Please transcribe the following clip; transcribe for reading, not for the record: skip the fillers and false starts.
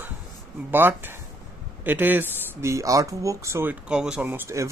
But it is the art book, so it covers almost